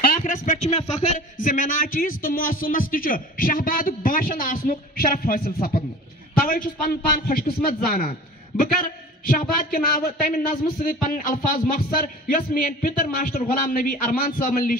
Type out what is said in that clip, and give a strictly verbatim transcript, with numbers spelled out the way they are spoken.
आखिरस पे मे फखर ज़ मे नाचीज तो मौसूमस त शाहबादुक बाशिंद आसनुक शरफ हासिल सपदमुत, तवै छुस पनुन पान खुशकिस्मत जानान। बह कर शाहबाद के नाव तमि नज़्म सत पन अल्फाज मुख्तसर यस मेन पितर मास्टर गुलाम नबी अरमान साहबन।